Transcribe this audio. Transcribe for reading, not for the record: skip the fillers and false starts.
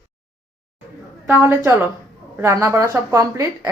তাহলে চলো, রান্না বাড়া সব কমপ্লিট।